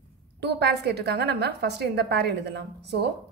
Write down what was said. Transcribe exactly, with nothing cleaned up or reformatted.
Two purse கேட்டிருக்காங்க. நம்ம first இந்த பேர் எழுதலாம். ஸோ.